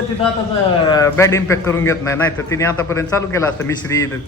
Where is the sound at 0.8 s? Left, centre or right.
Centre.